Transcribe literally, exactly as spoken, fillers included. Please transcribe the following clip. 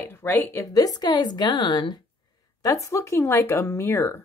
Right? If this guy's gone, that's looking like a mirror.